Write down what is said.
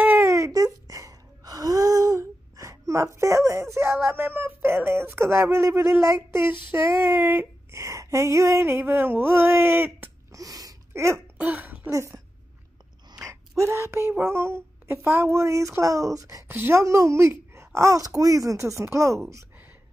This, my feelings, y'all, I'm in my feelings because I really, really like this shirt. And you ain't even would. Listen, would I be wrong if I wore these clothes? Because y'all know me, I'll squeeze into some clothes.